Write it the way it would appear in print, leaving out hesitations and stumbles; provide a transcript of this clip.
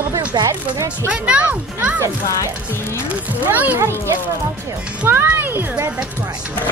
Little bit red, we're going to take Wait, no, no. Some black beans. No, Maddie, yes, we're allowed to. Why? It's red, that's why.